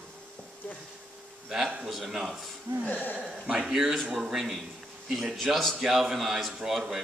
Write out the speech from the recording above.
That was enough. My ears were ringing. He had just galvanized Broadway.